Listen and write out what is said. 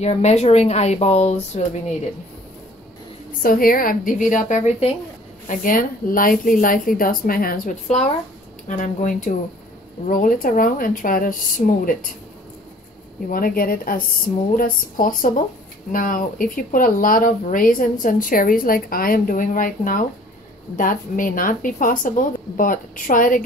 Your measuring eyeballs will be needed. So here I've divvied up everything. Again, lightly, lightly dust my hands with flour, and I'm going to roll it around and try to smooth it. You want to get it as smooth as possible. Now, if you put a lot of raisins and cherries like I am doing right now, that may not be possible, but try to